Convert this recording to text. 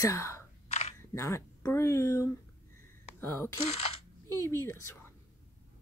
Not broom. Okay, maybe this one.